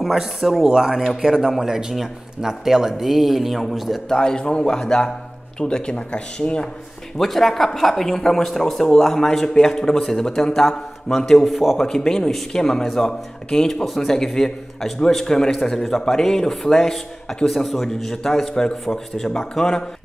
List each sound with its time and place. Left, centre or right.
0.0 s speech: centre
4.1 s speech: centre
7.2 s speech: centre